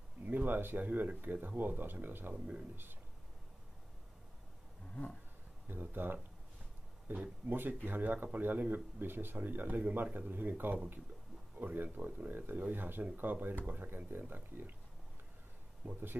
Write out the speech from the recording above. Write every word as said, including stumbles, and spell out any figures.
Millaisia hyödykkeitä huoltoasemilla saa olla myynnissä. Aha. Ja tota, eli musiikkihan oli aika paljon ja levybisnes oli ja levymarkkinat oli hyvin kaupunkiorientoituneita jo ihan sen kaupan erikoisrakenteen takia. Mutta